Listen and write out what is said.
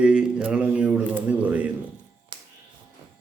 ഞങ്ങളങ്ങയോട് നന്ദി പറയുന്നു.